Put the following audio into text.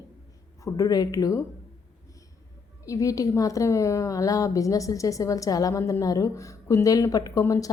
Food రేట్లు. వీటికి మాత్రం అలా బిజినెస్లు చేసే వాళ్ళు చాలామంది ఉన్నారు. కుందేళ్ళని పట్టుకోమని.